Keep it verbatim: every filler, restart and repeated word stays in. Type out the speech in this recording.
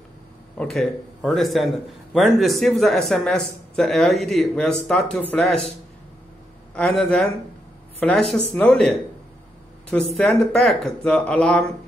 Okay, already sent. When receive the S M S, the L E D will start to flash and then flash slowly to send back the alarm.